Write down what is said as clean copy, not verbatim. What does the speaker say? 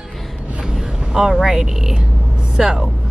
Alrighty, so.